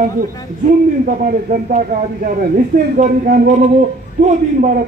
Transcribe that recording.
जुन दिन तपाईँले जनताका अधिकारलाई निस्तेज गर्ने काम गर्नुभयो त्यो दिनबाट।